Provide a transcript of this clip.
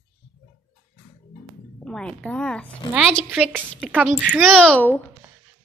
Oh my gosh, magic tricks become true.